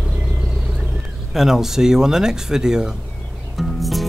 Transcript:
And I'll see you on the next video.